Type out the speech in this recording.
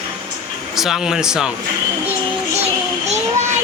Song म्हण, song.